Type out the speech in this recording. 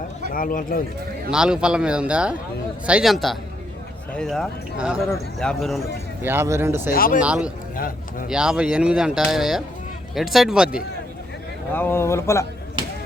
4 గంటల ఉంది. నాలుగు పళ్ళ మీద ఉందా? సైజ్ ఎంత? సైజా? 52. 52 సైజు, 4 58 అంట. ఎటు సైడ్ పోద్ది? ఉలపల.